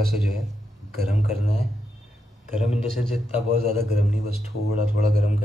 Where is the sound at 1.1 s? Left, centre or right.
Left.